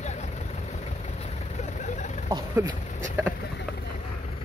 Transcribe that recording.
Oh,